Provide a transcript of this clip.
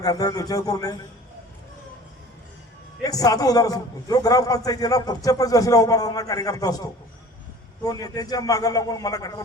गांभीर्याने विचार करू नये. एक साधं उदाहरण सांगतो. जो ग्रामपंचायतीला पुढच्या पंचवार्षिकला उभा राहणारा कार्यकर्ता असतो, तो नेत्यांच्या मागे लागून मला गटर.